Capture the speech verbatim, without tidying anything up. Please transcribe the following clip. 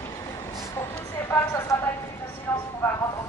Pour toutes ces femmes, ce ne sera pas une minute de silence qu'on va rendre.